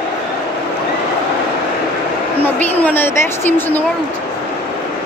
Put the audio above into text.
And we're beating one of the best teams in the world.